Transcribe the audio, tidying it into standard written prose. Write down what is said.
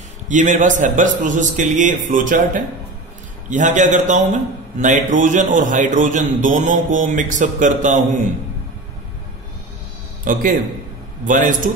ये मेरे पास Haber's process के लिए फ्लो चार्ट है। यहां क्या करता हूं मैं, नाइट्रोजन और हाइड्रोजन दोनों को मिक्सअप करता हूं। ओके, 1:।